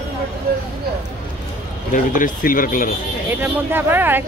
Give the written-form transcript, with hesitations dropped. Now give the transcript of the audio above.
এটার ভিতরে silver colour আছে। এটার মধ্যে আবার আরেকটা।